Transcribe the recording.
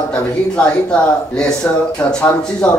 Tahpa he tlai heta, lesa thlahchhâna chi zy